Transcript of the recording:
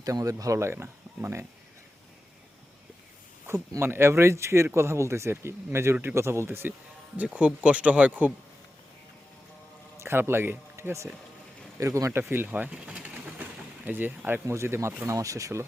আমাদের ভালো লাগে না, মানে খুব মানে অ্যাভারেজের কথা বলতেছি আর কি, মেজরিটির কথা বলতেছি, যে খুব কষ্ট হয়, খুব খারাপ লাগে, ঠিক আছে, এরকম একটা ফিল হয়। এই যে আরেক মসজিদে মাত্র নামাজ শেষ হলো।